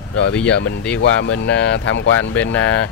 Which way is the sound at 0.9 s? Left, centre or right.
Left.